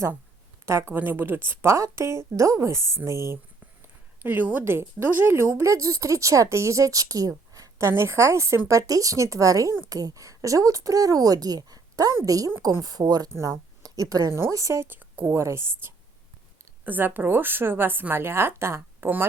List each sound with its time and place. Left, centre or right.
0.6 s speech: right
4.2 s speech: right
7.9 s a woman's voice: right
13.3 s speech: right
14.3 s speech: right
14.8 s speech: right